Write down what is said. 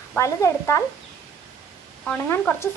വലുതെടുത്താൽ ഉണങ്ങാൻ കുറച്ച്.